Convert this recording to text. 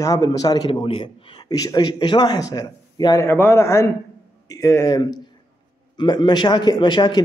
التهاب المسالك البوليه. إيش راح يصير؟ يعني عبارة عن مشاكل.